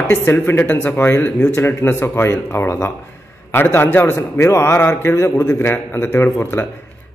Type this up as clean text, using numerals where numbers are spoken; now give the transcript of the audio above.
What is self inductance of coil, mutual inductance of coil, அவ்வளோதான். அடுத்து அஞ்சாவது lesson வெறும் 6 6 கேள்வி தான் கொடுத்துருக்குறேன் அந்த தேர்ட் ஃபோர்த்தில்.